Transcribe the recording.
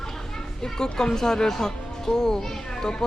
입국 검사를 받고 또.